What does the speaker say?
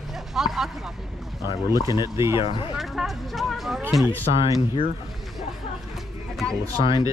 I'll come up. All right, we're looking at the Kinney sign here. People have signed it.